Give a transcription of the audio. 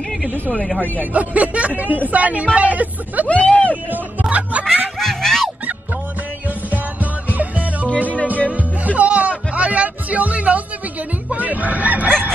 You're gonna get this old lady a heart attack. Animales. Get it again. Oh, she only knows the beginning part.